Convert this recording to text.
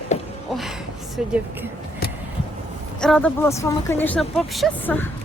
Ой, все, девки. Рада была с вами, конечно, пообщаться.